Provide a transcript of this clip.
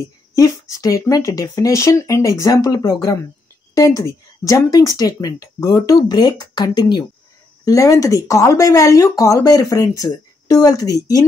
If statement definition and example program. 10thది jumping statement, go to, break, continue. 11thది call by value, call by reference. 12thది in.